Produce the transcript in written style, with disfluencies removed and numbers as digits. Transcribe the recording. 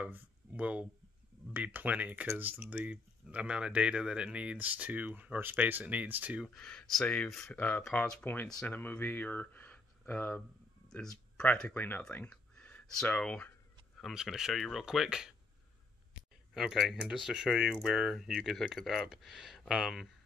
Will be plenty, because the amount of data that it needs to, or space it needs to save pause points in a movie or is practically nothing. So I'm just going to show you real quick. Okay, and just to show you where you could hook it up,